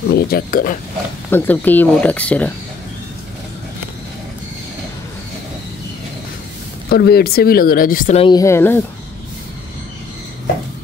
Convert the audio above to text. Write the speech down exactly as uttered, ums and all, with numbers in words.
ये चेक करें, मतलब कि ये वो टेक्सचर है और वेट से भी लग रहा है जिस तरह ये है ना।